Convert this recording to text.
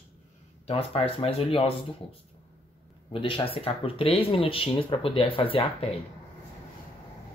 Então, as partes mais oleosas do rosto. Vou deixar secar por 3 minutinhos pra poder fazer a pele.